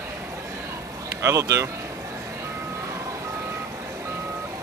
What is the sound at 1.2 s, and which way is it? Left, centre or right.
Speech, right.